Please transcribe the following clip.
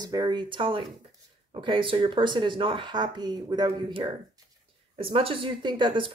Very telling. Okay, so your person is not happy without you here. As much as you think that this